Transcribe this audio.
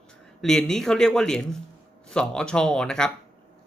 เหรียญนี้เขาเรียกว่าเหรียญสอชอนะครับ